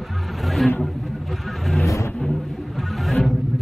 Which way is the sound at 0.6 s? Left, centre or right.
Centre.